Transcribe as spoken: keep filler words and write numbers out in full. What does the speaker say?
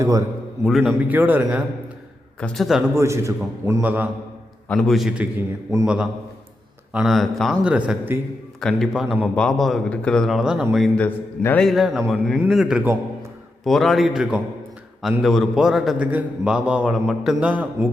பார்த்துக்குவார். முழு நம்பிக்கையோடு இருங்க. கஷ்டத்தை அனுபவிச்சுட்ருக்கோம், உண்மைதான். அனுபவிச்சிட்ருக்கீங்க, உண்மைதான். ஆனால் தாங்குகிற சக்தி கண்டிப்பாக நம்ம பாபா இருக்கிறதுனால தான் நம்ம இந்த நிலையில் நம்ம நின்றுக்கிட்டு இருக்கோம், போராடிக்கிட்டு இருக்கோம். அந்த ஒரு போராட்டத்துக்கு பாபாவால் மட்டும்தான்.